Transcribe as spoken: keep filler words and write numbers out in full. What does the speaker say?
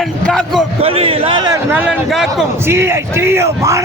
காக்கும். தொழிலாளர் நலன் காக்கும். சிஐடியு.